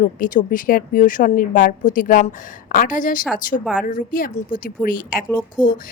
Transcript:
Rupee. 24 carat pure স্বর্ণের বার প্রতি গ্রাম 8,712 rupee এবং প্রতি ভরি 1 লক্ষ।